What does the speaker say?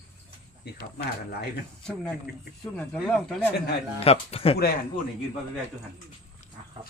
นี่ครับมากันหลายกัน ซุ่มนั้นซุ่มนั้นตัวร่องตัวแรกนั่นล่ะ ครับ ผู้ใดหันผู้นี่ยืนไปแวะๆจุหันอ่ะครับ